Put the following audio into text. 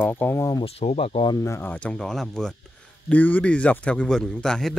Có một số bà con ở trong đó làm vườn, đi dọc theo cái vườn của chúng ta hết.